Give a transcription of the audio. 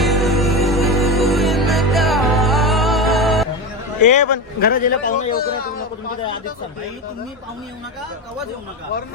ए पण घरात गेल्या पाहुणे येऊ का नाही नको तुमची काय आधीच सांग. तुम्ही पाहुणे येऊ नका, कवाच येऊ नका.